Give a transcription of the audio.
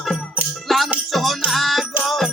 লাঞ্ছনা গো।